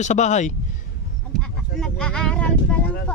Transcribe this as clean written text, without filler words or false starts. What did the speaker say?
Sa bahay? Nag-aaral pa lang po.